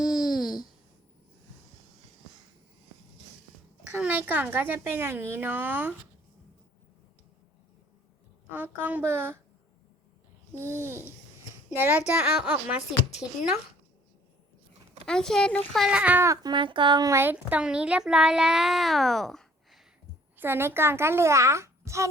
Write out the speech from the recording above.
ข้างในกล่องก็จะเป็นอย่างนี้เนาะ อ๋อกล้องเบอร์ นี่ เดี๋ยวเราจะเอาออกมา10ชิ้นเนาะ โอเคทุกคนเราเอาออกมากองไว้ตรงนี้เรียบร้อยแล้ว ส่วนในกล่องก็เหลือแค่